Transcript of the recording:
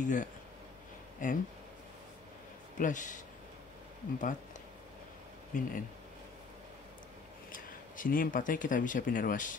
3M plus 4 min N. Sini 4-nya kita bisa pindah ruas.